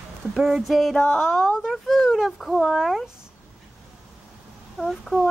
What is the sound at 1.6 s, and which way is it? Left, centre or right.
Speech, centre.